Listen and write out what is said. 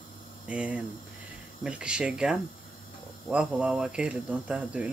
Milkshakegan waa hubaa waa ka heli doontaa hadduu.